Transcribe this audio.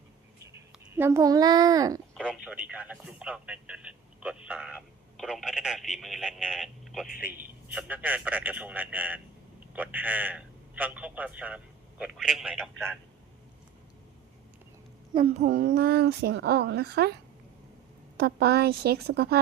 ลำโพงล่าง กรมสวัสดิการและคุ้มครองแรงงาน กด 3 กรมพัฒนาฝีมือแรงงาน กด 4 สำนักงานปลัดกระทรวงแรงงาน กด 5 ฟังข้อความซ้ำ กดเครื่องหมายดอกจัน ลำโพงล่างเสียงออกนะคะ ต่อไปเช็คสุขภาพ